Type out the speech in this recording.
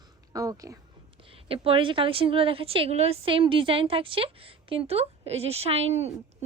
ওকে, এরপরে যে কালেকশনগুলো দেখাচ্ছি এগুলো সেম ডিজাইন থাকছে, কিন্তু এই যে শাইন।